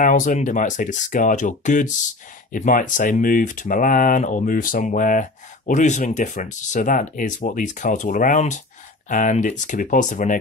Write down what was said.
It might say discard your goods. It might say move to Milan or move somewhere or do something different. So that is what these cards are all around, and it could be positive or negative.